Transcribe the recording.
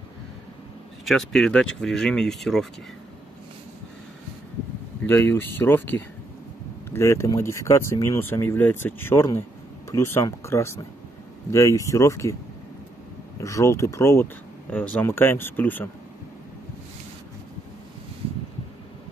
Сейчас передатчик в режиме юстировки. Для юстировки, для этой модификации минусом является черный, плюсом красный. Для юстировки желтый провод замыкаем с плюсом.